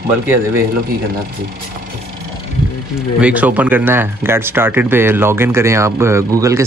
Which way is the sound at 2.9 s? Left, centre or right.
Centre.